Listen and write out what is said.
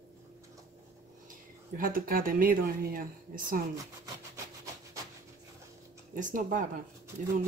You have to cut the middle here. It's not bad, but you don't.